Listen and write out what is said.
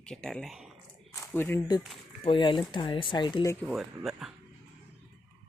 കേട്ടല്ലേ, ഉരുണ്ട് പോയാലും താഴെ സൈഡിലേക്ക് പോകരുത്.